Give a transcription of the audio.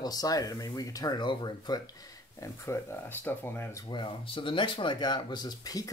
Double-sided. I mean, we can turn it over and put stuff on that as well. So the next one I got was this